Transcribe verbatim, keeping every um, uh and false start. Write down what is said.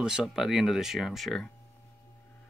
This up by the end of this year, I'm sure.